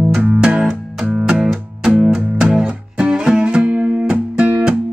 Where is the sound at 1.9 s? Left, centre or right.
Centre.